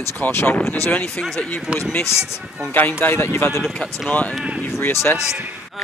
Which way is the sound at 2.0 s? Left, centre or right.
Left.